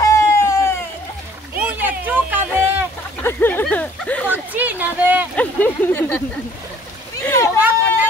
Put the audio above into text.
Uña chuca de. Cochina de.